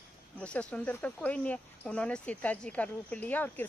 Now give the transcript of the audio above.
मुझसे सुंदर तो कोई नहीं है। उन्होंने सीता जी का रूप लिया और।